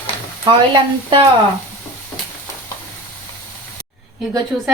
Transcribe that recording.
Oil అంతా ఇగో చూసారు.